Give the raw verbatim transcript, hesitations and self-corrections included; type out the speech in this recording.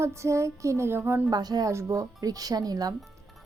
হচ্ছে কিনে যখন বাসায় আসবো রিক্সা নিলাম।